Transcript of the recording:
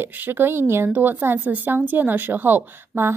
时隔一年多再次相见的时候，马。